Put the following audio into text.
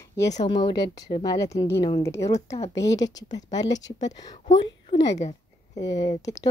የሰው መውደድ ማለት እንዲህ ነው እንግዲህ። ሩታ በሄደችበት ባለችበት ሁሉ ነገር ቲክቶክ።